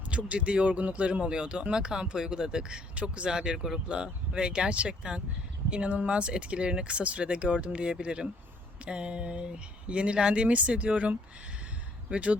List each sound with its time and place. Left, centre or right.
0.3 s speech: right